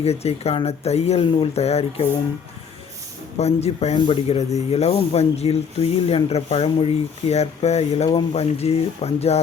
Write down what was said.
சிகிச்சைக்கான தையல் நூல் தயாரிக்கவும் பஞ்சு பயன்படுகிறது. இலவம் பஞ்சில் துயில் என்ற பழமொழிக்கு ஏற்ப இலவம் பஞ்சு.